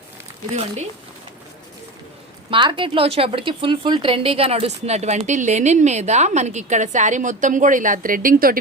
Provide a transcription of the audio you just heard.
ఇదిగోండి, మార్కెట్లో వచ్చేప్పటికి ఫుల్ ఫుల్ ట్రెండీగా నడుస్తున్నటువంటి లెనిన్ మీద మనకి ఇక్కడ శారీ మొత్తం కూడా ఇలా థ్రెడ్డింగ్ తోటి.